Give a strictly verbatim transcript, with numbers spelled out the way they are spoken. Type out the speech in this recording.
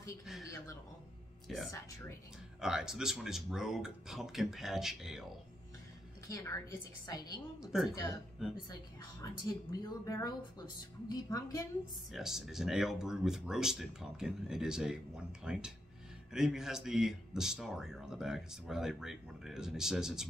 Can be a little Yeah. saturating. All right, so this one is Rogue Pumpkin Patch Ale. The can art is exciting. It's like Very cool. Yeah. a it's like a haunted wheelbarrow full of spooky pumpkins. Yes, it is an ale brewed with roasted pumpkin. It is a one pint. It even has the, the star here on the back. It's the way they rate what it is. And it says it's